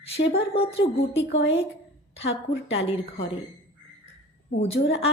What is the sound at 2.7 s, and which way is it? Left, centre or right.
Speech, left.